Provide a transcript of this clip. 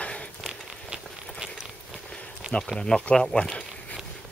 Not going to knock that one.